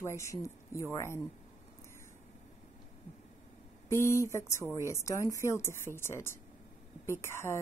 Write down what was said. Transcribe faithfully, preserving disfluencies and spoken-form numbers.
Situation you're in. Be victorious. Don't feel defeated, because